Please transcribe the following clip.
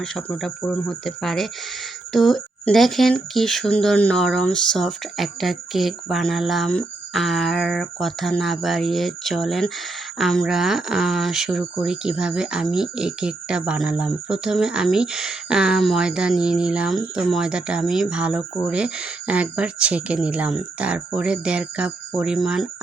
স্বপ্নটা পূরণ হতে পারে। তো দেখেন কি সুন্দর নরম সফট একটা কেক বানালাম। আর কথা না বাড়িয়ে চলেন আমরা শুরু করি কিভাবে আমি এই কেকটা বানালাম। প্রথমে আমি ময়দা নিয়ে নিলাম। তো ময়দাটা আমি ভালো করে একবার ছেঁকে নিলাম। তারপরে 1.5 কাপ পরিমাণ।